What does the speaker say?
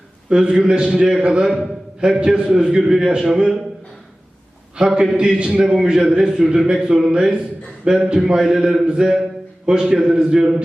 Özgürleşinceye kadar herkes özgür bir yaşamı hak ettiği için de bu mücadeleyi sürdürmek zorundayız. Ben tüm ailelerimize hoş geldiniz diyorum.